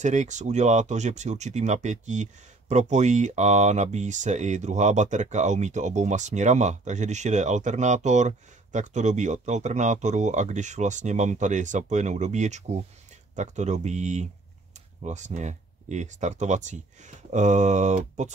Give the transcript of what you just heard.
Cyrix udělá to, že při určitým napětí propojí a nabíjí se i druhá baterka a umí to obouma směrama. Takže když jede alternátor, tak to dobíjí od alternátoru a když vlastně mám tady zapojenou dobíječku, tak to dobíjí vlastně i startovací. Po